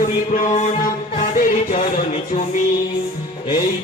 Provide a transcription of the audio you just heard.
প্রণাম তাদের চরণ চুমি। এই।